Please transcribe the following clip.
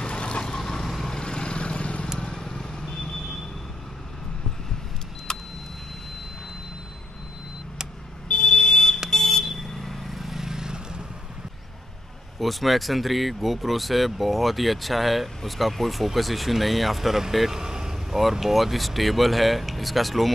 Osmo Action 3 GoPro से बहुत ही अच्छा है, उसका कोई फोकस इश्यू नहीं है आफ्टर अपडेट और बहुत ही स्टेबल है। इसका स्लो।